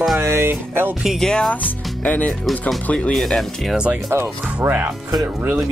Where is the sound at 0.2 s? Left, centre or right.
Right.